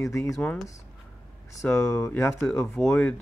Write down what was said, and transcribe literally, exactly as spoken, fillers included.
These ones. So you have to avoid.